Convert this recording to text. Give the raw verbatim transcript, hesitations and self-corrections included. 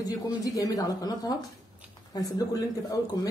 فيديو كوميدي جامد على قناتها، هسيب لكم ال link في أول comment.